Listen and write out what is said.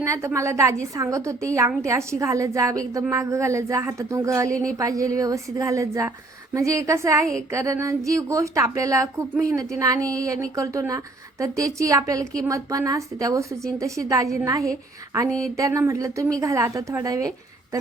ना तर मला दाजी सांगत होते, ही अंगठी अशी घालत जा, एकदम मागं घालत जा, हातातून गळली नाही पाहिजे, व्यवस्थित घालत जा. म्हणजे कसं आहे, कारण जी गोष्ट आपल्याला खूप मेहनतीनं आणि यांनी करतो ना, तर त्याची आपल्याला किंमत पण असते त्या वस्तूची. आणि तशी दाजींना आहे. आणि त्यांना म्हटलं तुम्ही घाला आता थोडा वेळ. तर.